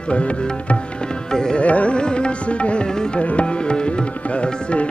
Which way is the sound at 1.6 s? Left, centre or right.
Left.